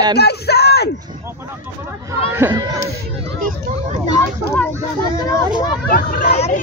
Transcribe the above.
Jason!